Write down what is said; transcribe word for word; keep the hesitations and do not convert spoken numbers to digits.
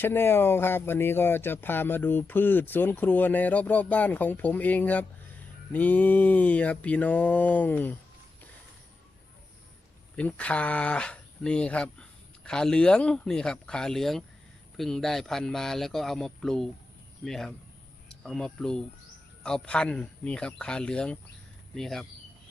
Channel ครับ วันนี้ก็จะพามาดูพืชสวนครัวในรอบๆบ้านของผมเองครับ นี่ครับพี่น้อง เป็นข่านี่ครับ ข่าเหลืองนี่ครับข่าเหลืองเพิ่งได้พันธุ์มาแล้วก็เอามาปลูกนี่ครับ เอามาปลูก เอาพันธุ์นี่ครับข่าเหลือง นี่ครับ